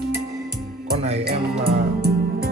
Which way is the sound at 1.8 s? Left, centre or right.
Right.